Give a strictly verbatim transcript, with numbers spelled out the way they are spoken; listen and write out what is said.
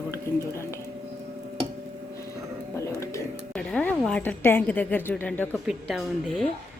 ఉడికింది చూడండి, భలే ఉడికింది. ఇక్కడ వాటర్ ట్యాంక్ దగ్గర చూడండి, ఒక పిట్ట ఉంది.